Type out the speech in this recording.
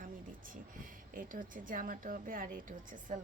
আমি দিচ্ছি। এটা হচ্ছে জামাটা হবে আর এটা হচ্ছে।